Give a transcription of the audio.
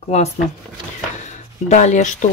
Классно. Далее что?